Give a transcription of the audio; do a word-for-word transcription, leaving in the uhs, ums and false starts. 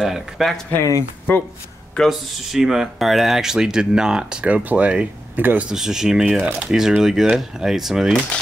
Back to painting. Oh, Ghost of Tsushima. All right, I actually did not go play Ghost of Tsushima yet. These are really good. I ate some of these.